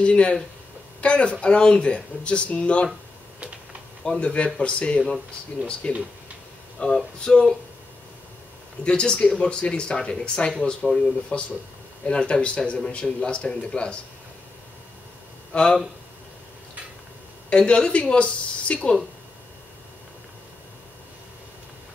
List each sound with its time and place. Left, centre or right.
0.0 s speech: left
4.0 s speech: centre
7.2 s speech: centre
8.8 s speech: centre
15.5 s speech: centre
17.5 s speech: left